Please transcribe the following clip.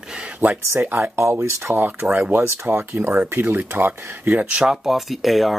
Like say I always talked, or I was talking, or I repeatedly talked. You're going to chop off the AR.